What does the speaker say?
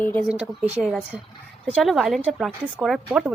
রেজিনটা খুব বেশি হয়ে গেছে। তো চলো ভায়োলিনটা প্র্যাকটিস করার পর।